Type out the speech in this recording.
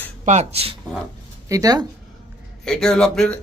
5। হ্যাঁ। এটা? এটা হলো আপনার।